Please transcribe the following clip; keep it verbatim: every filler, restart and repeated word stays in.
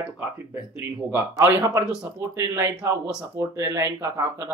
तो काफी बेहतरीन होगा। और यहाँ पर जो support trend line था वो support trend line का काम कर रहा।